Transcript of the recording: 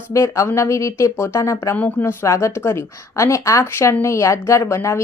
અવનવી રીતે પોતાના પ્રમુખનું સ્વાગત કર્યું અને આ ક્ષણને યાદગાર બનાવી.